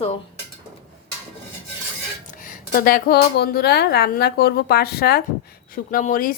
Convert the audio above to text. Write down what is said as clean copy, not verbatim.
তো দেখো বন্ধুরা, রান্না করব পাট শাক, শুকনো মরিচ।